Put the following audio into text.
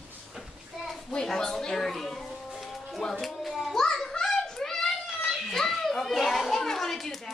Wait, That's welding? 30. Welding? 100! Okay, I think I want to do that.